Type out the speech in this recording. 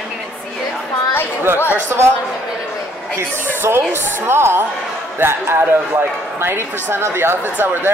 Look, first of all, he's so small that out of like 90% of the outfits that were there,